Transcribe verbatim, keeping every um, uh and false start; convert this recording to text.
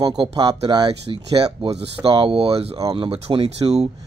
Funko Pop that I actually kept was the Star Wars um, number twenty-two.